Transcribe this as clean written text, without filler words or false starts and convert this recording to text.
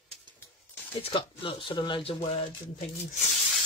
It's got lots of loads of words and things.